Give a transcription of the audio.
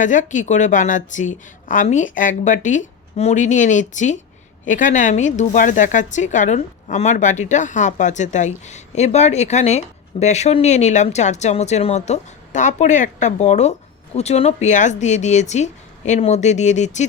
যাক কী করে বানাচ্ছি। আমি এক বাটি মুড়ি নিয়ে নিচ্ছি। এখানে আমি দুবার দেখাচ্ছি কারণ আমার বাটিটা হাফ আছে তাই। এবার এখানে বেসন নিয়ে নিলাম 4 চামচের মতো। তারপরে একটা বড় কুচনো পেঁয়াজ দিয়ে দিয়েছি। এর মধ্যে দিয়ে দিচ্ছি।